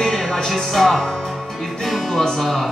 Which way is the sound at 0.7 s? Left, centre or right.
Centre.